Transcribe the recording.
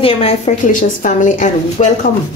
Dear my Frecklicious family, and welcome